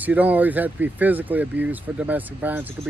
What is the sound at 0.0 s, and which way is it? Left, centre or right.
Speech, centre.